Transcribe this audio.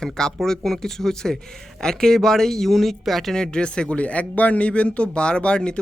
কাপড়ে কোনো কিছু হয়েছে, একেবারেই ইউনিক প্যাটার্নের ড্রেস এগুলি। একবার নেবেন তো বারবার নিতে।